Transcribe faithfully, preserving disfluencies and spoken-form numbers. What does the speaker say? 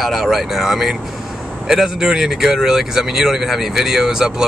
Out right now. I mean, it doesn't do any good really, because I mean, you don't even have any videos uploaded.